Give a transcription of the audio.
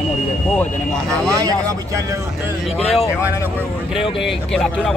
Tenemos a Oribe, tenemos a Y creo que las Tunas.